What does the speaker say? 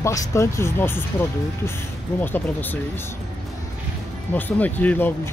Bastante os nossos produtos, vou mostrar para vocês. Mostrando aqui logo de